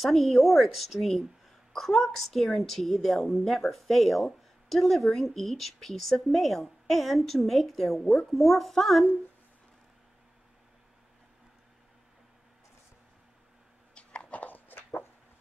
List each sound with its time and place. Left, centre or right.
0.0 s speech: centre
13.9 s dog: left
14.4 s a sound: left